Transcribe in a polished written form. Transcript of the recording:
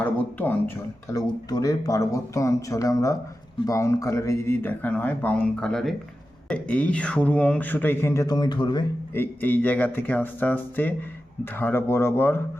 পার্বত্য অঞ্চল। তাহলে উত্তরের পার্বত্য অঞ্চলে আমরা ব্রাউন কালারে যদি দেখানো হয়, ব্রাউন কালারে এই সরু অংশটা এখানটা তুমি ধরবে, এই জায়গা থেকে আস্তে আস্তে ধার বরাবর।